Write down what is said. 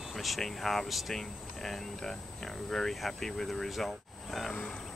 Machine harvesting, and we're very happy with the result.